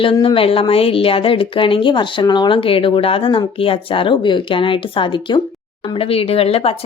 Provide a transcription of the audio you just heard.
ഇതിലൊന്നും വെള്ളമയം ഇല്ലാതെ എടുക്കുകയാണെങ്കിൽ വർഷങ്ങളോളം കേടുകൂടാതെ നമുക്ക് ഈ അച്ചാർ ഉപയോഗിക്കാനായിട്ട് സാധിക്കും. നമ്മുടെ വീടുകളിൽ.